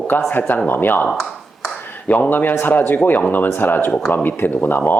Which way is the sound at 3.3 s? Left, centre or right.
Left.